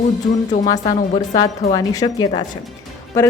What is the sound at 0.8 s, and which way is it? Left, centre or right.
Speech, left.